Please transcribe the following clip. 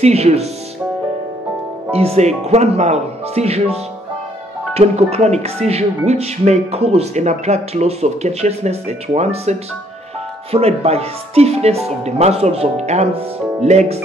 Seizures is a grand mal seizures, tonico-clonic seizure, which may cause an abrupt loss of consciousness at onset, followed by stiffness of the muscles of the arms, legs,